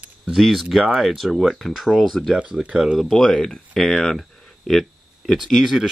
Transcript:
These guides are what controls the depth of the cut of the blade, and it's easy to